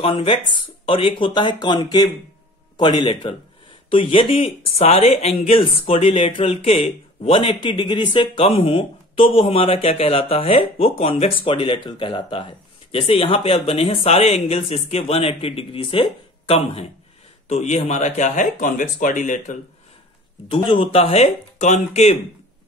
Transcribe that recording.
Convex और एक होता है कॉन्केव क्वाड्रिलेटरल। तो यदि सारे एंगल्स क्वाड्रिलेटरल के 180 डिग्री से कम हो तो वो हमारा क्या कहलाता है, वो कॉन्वेक्स क्वाड्रिलेटरल कहलाता है। जैसे यहां पे अब बने हैं सारे एंगल्स इसके 180 डिग्री से कम हैं, तो ये हमारा क्या है, कॉन्वेक्स क्वाड्रिलेटरल। दूसरा जो होता है कॉन्केव।